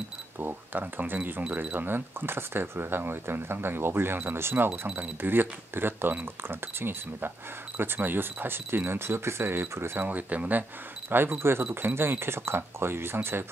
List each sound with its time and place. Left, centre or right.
0.4 s speech: right
4.6 s speech: right
10.0 s speech: right